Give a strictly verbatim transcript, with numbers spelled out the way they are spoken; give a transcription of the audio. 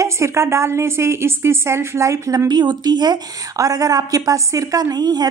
सिरका डालने से इसकी सेल्फ लाइफ लंबी होती है और अगर आपके पास सिरका नहीं है।